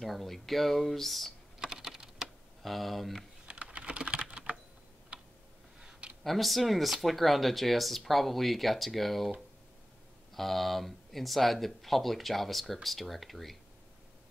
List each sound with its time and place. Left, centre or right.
0.0 s speech: centre
1.6 s typing: centre
2.6 s speech: centre
3.4 s typing: centre
6.2 s speech: centre
10.3 s speech: centre